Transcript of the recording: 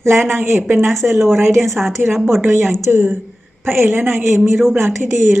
และนางเอกเป็นนักเซลโลไร้เดียงสาที่รับบทโดยหยางจือ พระเอกและนางเอกมีรูปลักษณ์ที่ดี